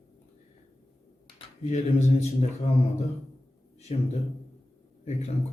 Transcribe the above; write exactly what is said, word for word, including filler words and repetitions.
Jelimizin içinde kalmadı. Şimdi ekran.